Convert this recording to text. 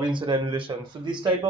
Robinson annulation. So this type of